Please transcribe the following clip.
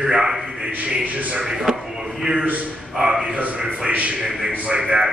Periodically, they change this every couple of years because of inflation and things like that.